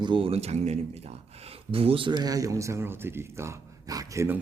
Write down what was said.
물어오는 장면입니다. 무엇을 해야 영생을 얻으리까? 야, 계명.